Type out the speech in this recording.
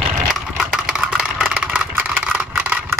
(no speech)